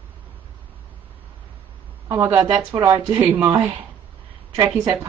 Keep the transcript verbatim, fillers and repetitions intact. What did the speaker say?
Oh my god, that's what I do. My trackies have